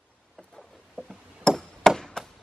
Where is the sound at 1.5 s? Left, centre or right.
Centre.